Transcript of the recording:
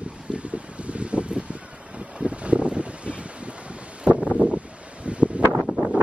(no speech)